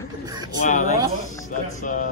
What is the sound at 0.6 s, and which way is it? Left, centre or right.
Speech, left.